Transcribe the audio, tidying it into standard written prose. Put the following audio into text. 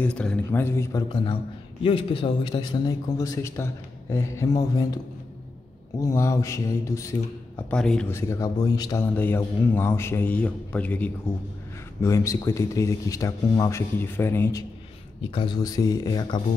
Trazendo aqui mais um vídeo para o canal. E hoje, pessoal, eu vou estar ensinando aí como você está removendo o launcher aí do seu aparelho. Você que acabou instalando aí algum launcher aí, ó. Pode ver aqui que o meu M53 aqui está com um launcher aqui diferente. E caso você acabou